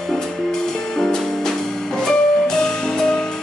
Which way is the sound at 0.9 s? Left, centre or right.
Centre.